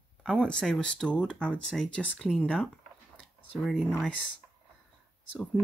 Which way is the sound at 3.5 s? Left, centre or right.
Centre.